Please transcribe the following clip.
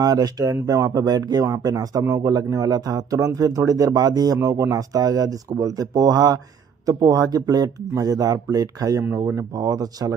Restaurant पे, वहाँ पे बैठ गए। वहाँ पे नाश्ता हम लोगों को लगने वाला था। तुरंत फिर थोड़ी देर बाद ही हम लोगों को नाश्ता आ गया, जिसको बोलते पोहा। तो पोहा की प्लेट, मज़ेदार प्लेट खाई हम लोगों ने, बहुत अच्छा लगा।